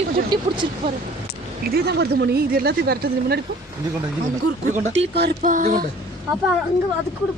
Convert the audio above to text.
குட்டி பிடிச்சிருக்கு பாரு. இதே தான் வருது மணி. இது எல்லாத்தையும் விரட்டுது. முன்னாடி போ. அங்க ஒரு குட்டி பாருப்பா. அப்ப அங்க அது கூட.